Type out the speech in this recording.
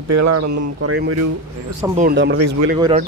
കളാണെന്നും കുറേ ഒരു സംഭവമുണ്ട്. നമ്മുടെ ഫേസ്ബുക്കിലൊക്കെ ഒരുപാട്.